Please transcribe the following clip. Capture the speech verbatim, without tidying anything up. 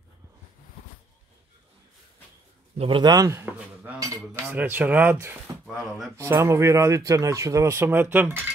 Dobar dan. Dobar dan, dobar dan. Srećan rad. Hvala lepo. Samo vi radite, neću da vas ometam.